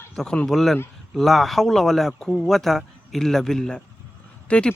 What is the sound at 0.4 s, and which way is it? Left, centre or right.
Speech, centre.